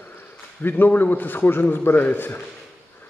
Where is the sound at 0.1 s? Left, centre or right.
Left.